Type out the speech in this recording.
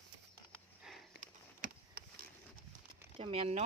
จะแม่นเนาะ